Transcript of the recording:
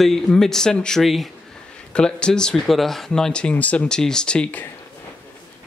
The mid-century collectors, we've got a 1970s teak.